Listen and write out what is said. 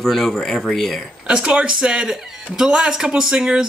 And over every year. As Clark said, the last couple singers